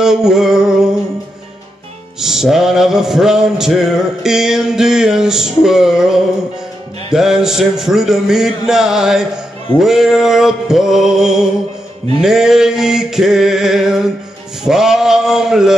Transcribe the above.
World, son of a frontier Indian swirl, dancing through the midnight, we're both naked from love.